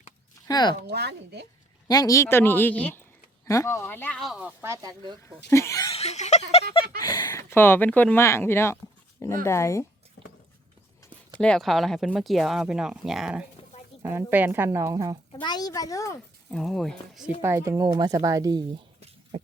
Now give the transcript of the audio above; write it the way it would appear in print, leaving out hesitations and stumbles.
เฮ้อ ของหวานนี่เด้ ยังอีก โตนี้อีก ฮะ พ่อแล้วเอาออกไปจากเดิก พ่อเป็นคนม้างพี่น้อง เป็นจั่งใด แล้วข้าวแล้วให้เพิ่นมาเกี่ยวเอาพี่น้อง หญ้านะ ให้มันแปนคันหนองเฮา สบายดีป้าลุง โอ้ย สิไปจั่งโง่มาสบายดี